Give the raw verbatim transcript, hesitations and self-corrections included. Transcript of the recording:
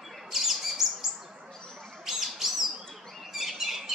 (no speech)